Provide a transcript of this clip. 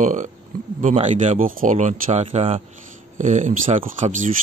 بۆ مەعیدە، بۆ قۆڵۆن چاکە، ئیمساک و قەبزی و.